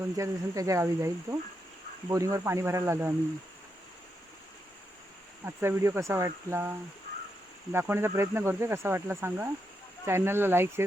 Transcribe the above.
2-4 दिवसांनी त्याच्या गावी जाईल तो. बोरिंगवर पाणी भरायला आलो आम्ही. आजचा व्हिडिओ कसा वाटला दाखवण्याचा प्रयत्न करतोय, कसा वाटला सांगा. चॅनलला लाईक, शेअर.